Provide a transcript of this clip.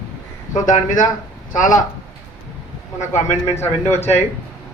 So దాని మీద చాలా మనకు అమెండ్మెంట్స్ అవన్నీ వచ్చాయి.